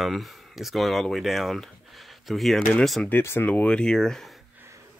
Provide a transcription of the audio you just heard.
It's going all the way down through here, and then there's some dips in the wood here.